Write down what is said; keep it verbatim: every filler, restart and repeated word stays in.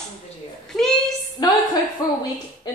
Video. Please, no Coke for a week.